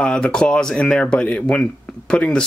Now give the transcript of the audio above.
the claws in there, but when putting the